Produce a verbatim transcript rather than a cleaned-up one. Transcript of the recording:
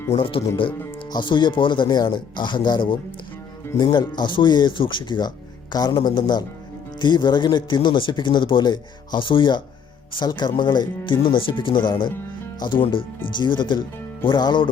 ഉണർത്തുന്നുണ്ട്. അസൂയ പോലെ തന്നെയാണ് അഹങ്കാരവും. നിങ്ങൾ അസൂയയെ സൂക്ഷിക്കുക. കാരണമെന്തെന്നാൽ തീ വിറകിനെ തിന്നു നശിപ്പിക്കുന്നത് പോലെ അസൂയ സൽക്കർമ്മങ്ങളെ തിന്നു നശിപ്പിക്കുന്നതാണ്. അതുകൊണ്ട് ജീവിതത്തിൽ ഒരാളോടും.